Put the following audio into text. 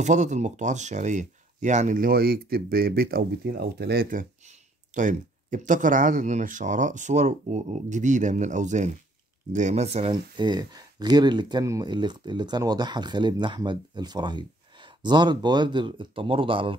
استفاضت المقطوعات الشعرية، يعني اللي هو يكتب بيت أو بيتين أو ثلاثة. طيب ابتكر عدد من الشعراء صور جديدة من الأوزان، زي مثلا غير اللي كان واضحها الخليل بن أحمد الفراهيدي. ظهرت بوادر التمرد على.